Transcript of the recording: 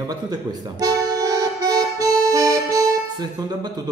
La battuta è questa. Seconda battuta.